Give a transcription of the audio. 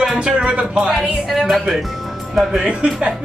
Entered with a pause. Ready? And then Nothing. Nothing.